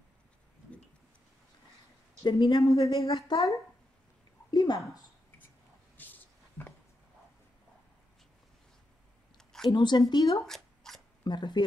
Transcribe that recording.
Terminamos de desgastar, limamos. En un sentido, me refiero